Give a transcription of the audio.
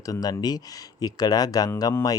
ఉందండి. ఇక్కడ గంగమ్మ.